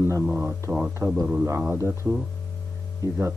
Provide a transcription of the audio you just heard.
إنما تعتبر العادة إذا.